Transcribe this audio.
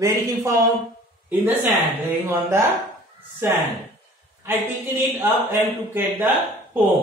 Where he found? In the sand, lying on the sand. I picked it up and took it the home.